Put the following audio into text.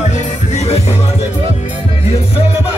Y el solo.